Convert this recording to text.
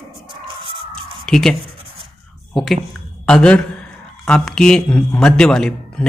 ठीक है, ओके। अगर आपके मध्य वाले